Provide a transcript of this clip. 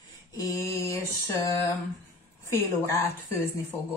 És fél órát főzni fogom.